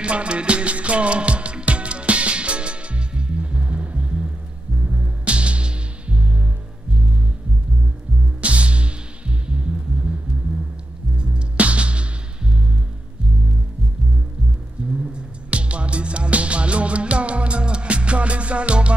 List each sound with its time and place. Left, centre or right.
0.0 s music: right
8.4 s music: right
11.1 s music: right
14.8 s music: right